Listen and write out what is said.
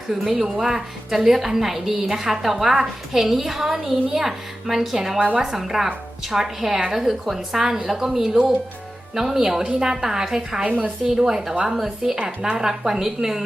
คือไม่รู้ว่าจะเลือกอันไหนดีนะคะ แต่ว่าเห็นยี่ห้อนี้เนี่ย มันเขียนเอาไว้ว่าสำหรับ short hair ก็คือขนสั้น แล้วก็มีรูปน้องเหมียวที่หน้าตาคล้ายๆเมอร์ซี่ด้วย แต่ว่าเมอร์ซี่แอบน่ารักกว่านิดนึง